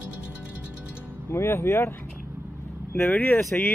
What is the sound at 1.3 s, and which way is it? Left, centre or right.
Speech, left.